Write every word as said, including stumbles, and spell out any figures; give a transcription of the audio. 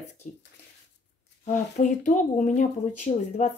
По итогу у меня получилось двадцать.